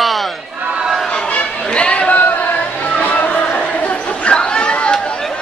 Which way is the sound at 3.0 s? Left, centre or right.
Left.